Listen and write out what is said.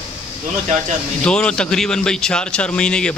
दोनों 4-4 महीने। दोनों तकरीबन भाई 4-4 महीने के।